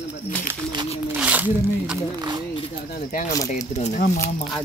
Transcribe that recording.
ஈரமே இல்லை. இதுக்காக தான் அந்த தேங்காய் மட்டை எடுத்துகிட்டு வந்தேன். ஆமாம் ஆமாம்.